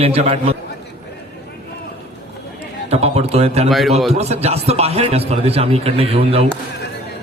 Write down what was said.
यांच्या बॅटमध्ये टप्पा पडतोय, त्यानंतर Wide ball. थोडस जास्त बाहेर या स्पर्धेच्या आम्ही इकडनं घेऊन जाऊ.